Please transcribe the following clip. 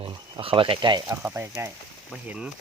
เอาเข้าไปใกล้ๆ เอาเข้าไปใกล้ๆ บ่เห็น